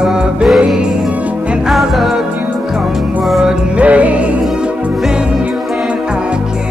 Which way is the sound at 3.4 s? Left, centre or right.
Centre.